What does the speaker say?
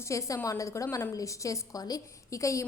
చేసామో అన్నది కూడా మనం లిస్ట్ చేసుకోవాలి. ఇక ఈ